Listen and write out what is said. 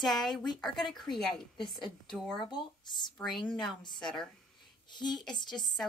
Today we are going to create this adorable spring gnome sitter. He is just so